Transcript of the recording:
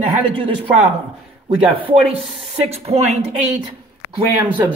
Now, how to do this problem. We got 46.8 grams of